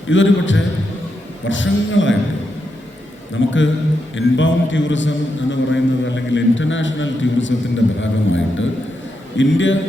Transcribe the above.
ഇതൊരു പക്ഷേ വർഷങ്ങളായിട്ട് നമുക്ക് ഇൻബൗണ്ട് ടൂറിസം എന്ന് പറയുന്നത് അല്ലെങ്കിൽ ഇന്റർനാഷണൽ ടൂറിസത്തിന്റെ ഭാഗമായിട്ട് ഇന്ത്യ.